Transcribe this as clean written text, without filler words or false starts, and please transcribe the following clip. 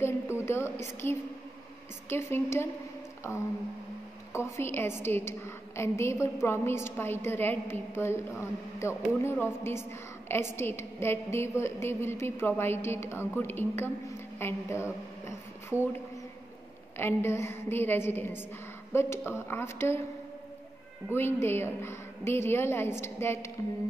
To the Skeffington coffee estate, and they were promised by the red people, the owner of this estate, that they will be provided good income and food and their residence. But after going there, they realized that